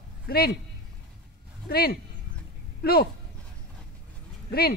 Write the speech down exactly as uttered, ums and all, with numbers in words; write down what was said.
Green. Green. Blue. Green.